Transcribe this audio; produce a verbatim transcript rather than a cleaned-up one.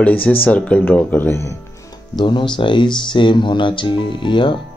बड़े से circle draw कर रहे हैं। दोनों साइज सेम होना चाहिए या।